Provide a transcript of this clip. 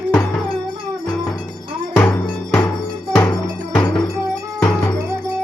(no speech)